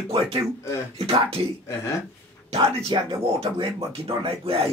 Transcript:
Kweteu, ĩkatĩ. Taanĩsya ngewa ũtavw'e Makindona ĩkwĩa,